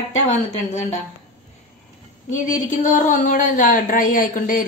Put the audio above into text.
Correct വന്നിട്ടുണ്ട് കണ്ടോ. ഇനി ഇതിരിക്കും തോറും ഒന്നുകൂടെ ഡ്രൈ ആയിക്കൊണ്ടേ.